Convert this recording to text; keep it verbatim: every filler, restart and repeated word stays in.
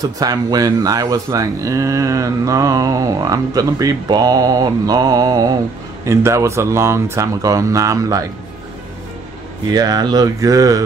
A time when I was like, eh, no, I'm gonna be bald, no. And that was a long time ago. Now I'm like, yeah, I look good.